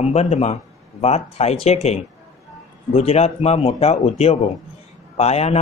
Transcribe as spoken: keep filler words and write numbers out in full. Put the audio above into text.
સંબંધમાં વાત થાય છે કે ગુજરાતમાં મોટા ઉદ્યોગો પાયાના.